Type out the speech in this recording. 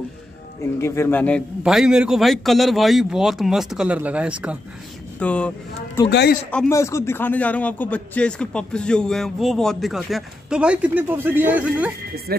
इनकी फिर मैंने भाई मेरे को भाई कलर भाई बहुत मस्त कलर लगा है इसका। तो गाइस अब मैं इसको दिखाने जा रहा हूँ आपको, बच्चे इसके पप्स जो हुए हैं वो बहुत दिखाते हैं। तो भाई कितने पप्स दिए हैं इसने? इसने।